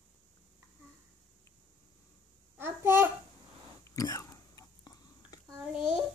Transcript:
Open. Yeah. Holly.